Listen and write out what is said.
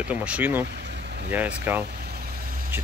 Эту машину я искал.